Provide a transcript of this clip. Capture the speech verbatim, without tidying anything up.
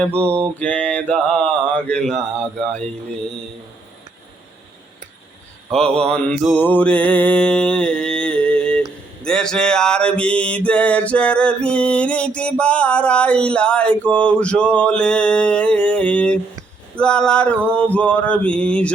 বুকে দাগ লাগাইলে। ও বন্ধুরে, দেশে আর বিদেশের পিরিতি বাড়াইলাই কৌশলে, জ্বালার উপর বিষ।